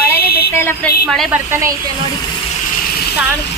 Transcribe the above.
ಮಳೆನೇ ಬಿಡ್ತಾ ಇಲ್ಲ ಫ್ರೆಂಡ್ಸ್, ಮಳೆ ಬರ್ತಾನೆ ಐತೆ ನೋಡಿ. ಕಾಣಿಸ್ತಾ.